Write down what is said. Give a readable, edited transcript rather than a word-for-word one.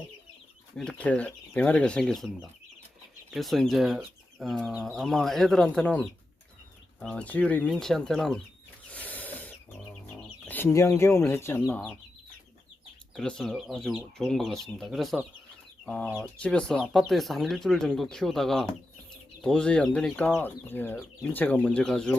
이렇게 병아리가 생겼습니다. 그래서 이제 아마 애들한테는 지율이 민치한테는 신기한 경험을 했지 않나. 그래서 아주 좋은 것 같습니다. 그래서 집에서 아파트에서 한 일주일 정도 키우다가 도저히 안 되니까 이제 민채가 먼저 가지고.